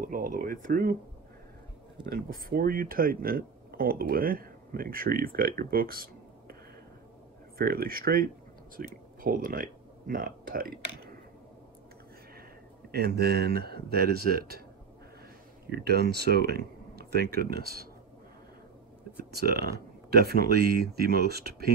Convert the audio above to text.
Pull it all the way through, and then before you tighten it all the way, make sure you've got your books fairly straight so you can pull the knot tight. And then that is it. You're done sewing, thank goodness. It's definitely the most painful.